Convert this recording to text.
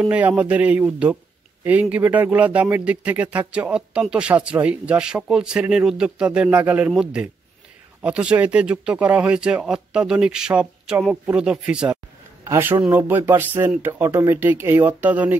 জন্যই আমাদের এই উদ্যোগ। এই ইনকিউবেটরগুলো দামের দিক থেকে থাকছে অত্যন্ত সাশ্রয়ী, যা সকল শ্রেণীর উদ্যোক্তাদের নাগালের মধ্যে। অথচ এতে যুক্ত করা হয়েছে অত্যাধুনিক সব চমকপ্রদ ফিচার। আসুন 90% অটোমেটিক এই অত্যাধুনিক।